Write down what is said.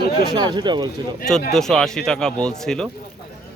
1480 টাকা বলছিল। 1480 টাকা বলছিল।